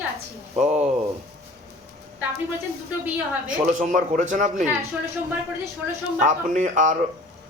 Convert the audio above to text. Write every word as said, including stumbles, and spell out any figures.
আছি। ও। তা আপনি বলছেন দুটো বিয়ে হবে। ষোলো সোমবার করেছেন আপনি? হ্যাঁ, ষোলো সোমবার করেছি, ষোলো সোমবার। আপনি আর।